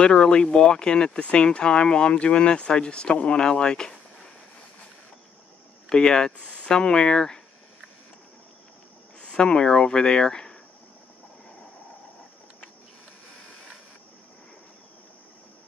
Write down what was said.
Literally walk in at the same time while I'm doing this. I just don't want to like... But yeah, it's somewhere over there.